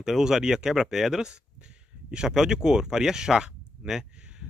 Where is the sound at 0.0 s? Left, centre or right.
Centre.